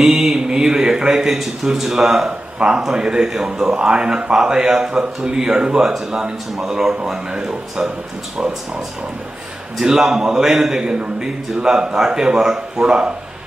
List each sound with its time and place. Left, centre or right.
0.0 s a man's voice: centre
2.2 s a man's voice: right
9.8 s a man's voice: centre